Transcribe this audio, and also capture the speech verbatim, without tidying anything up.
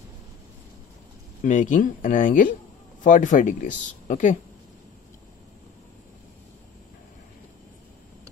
making an angle forty-five degrees. Okay.